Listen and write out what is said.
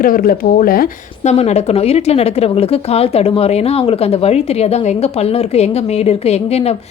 இருக்கிறவர்களை போல நம்ம நடக்கணும். இருட்டில் நடக்கிறவங்களுக்கு கால் தடுமாறும். ஏன்னா அவங்களுக்கு அந்த வழி தெரியாது. அங்கே எங்கே பள்ளம் இருக்குது, எங்கே மேடு இருக்குது, எங்கே என்ன.